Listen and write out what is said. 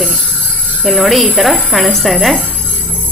ಇಲ್ಲಿ ನೋಡಿ, ಈ ತರ ಕಾಣಿಸ್ತಾ ಇದೆ.